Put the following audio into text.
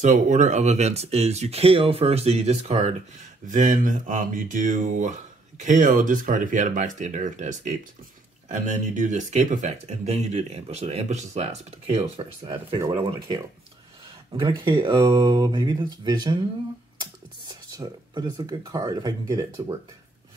So order of events is you KO first, then you discard, then you do KO, discard if you had a bystander that escaped, and then you do the escape effect, and then you do the ambush. So the ambush is last, but the KO is first. So I had to figure out what I want to KO. I'm going to KO maybe this Vision. But it's a good card if I can get it to work.